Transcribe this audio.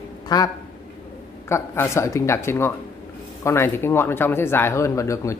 Tháp các sợi tinh đặc trên ngọn. Con này thì cái ngọn bên trong nó sẽ dài hơn và được người.